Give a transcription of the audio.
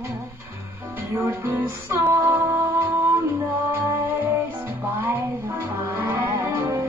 You'd be so nice by the fire.